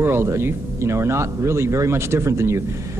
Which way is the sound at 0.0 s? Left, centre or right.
Right.